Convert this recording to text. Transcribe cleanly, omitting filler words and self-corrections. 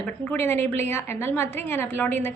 Button കൂടി ഒന്ന് enable ചെയ്യുക. എന്നാൽ മാത്രമേ ഞാൻ അപ്ലോഡ് ചെയ്യുന്ന